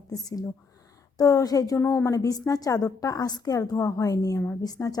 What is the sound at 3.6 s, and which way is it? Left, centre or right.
A woman's voice, left.